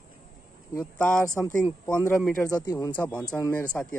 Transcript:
यो तार something 15 metre जति हुन्छ भन्छन् मेरो साथी।